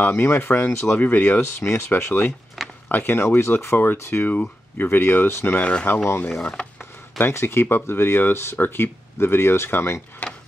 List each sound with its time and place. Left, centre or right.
0.0 s speech: left
1.4 s speech: left
1.9 s speech: left
2.6 s a sound: centre
2.9 s speech: left
4.3 s speech: left
5.6 s speech: left
6.8 s a sound: left
7.8 s speech: left